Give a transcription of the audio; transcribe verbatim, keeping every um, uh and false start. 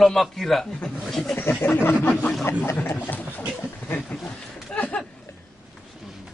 Makira.